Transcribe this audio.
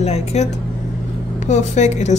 Like it. Perfect. It is.